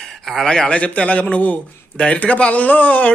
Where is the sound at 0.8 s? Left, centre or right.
Left.